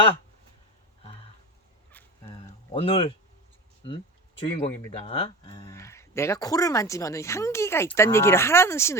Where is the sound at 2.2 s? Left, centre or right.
Centre.